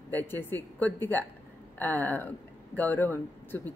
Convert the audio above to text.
దయచేసి కొద్దిగా గౌరవం చూపి.